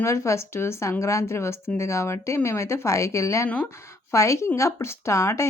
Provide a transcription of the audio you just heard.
జనవరి 1 సంక్రాంతి వస్తుంది కాబట్టి మేమైతే 5కి వెళ్ళాను. 5కి ఇంకా అప్పుడు స్టార్ట్.